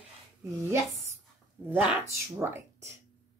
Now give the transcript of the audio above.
Yes, that's right.